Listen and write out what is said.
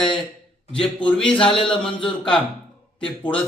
जे पूर्वी झालेलं मंजूर काम ते पुढं.